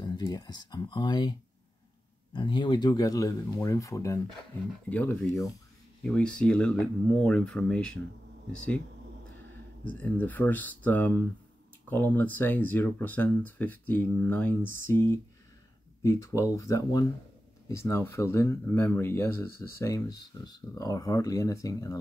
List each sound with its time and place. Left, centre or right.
0.0 s speech: centre
2.3 s speech: centre
9.8 s speech: centre